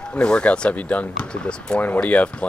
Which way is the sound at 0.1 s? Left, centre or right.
Left.